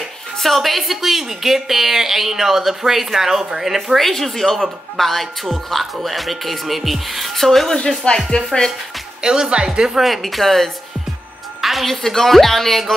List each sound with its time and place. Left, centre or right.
0.4 s a woman's voice: centre
9.2 s a woman's voice: centre
10.0 s a woman's voice: centre